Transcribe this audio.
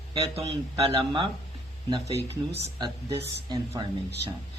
Etong talamak na fake news at disinformation.